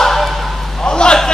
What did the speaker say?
Allah.